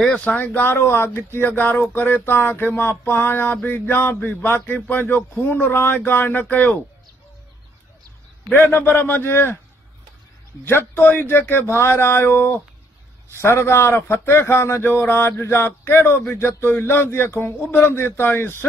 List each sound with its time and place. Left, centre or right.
0.0 s a man's voice: centre
8.5 s speech: left
10.6 s a man's voice: left